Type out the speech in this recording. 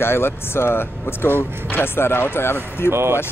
Guy, let's go test that out. I have a few questions.